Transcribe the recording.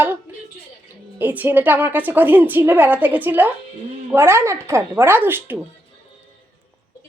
এই ছেলেটা আমার কাছে কদিন ছিল, বেড়াতে গেছিল, বড়া নাটখাট, বড়া দুষ্টু।